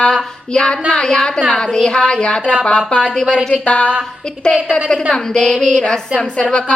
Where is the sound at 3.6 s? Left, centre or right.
Left.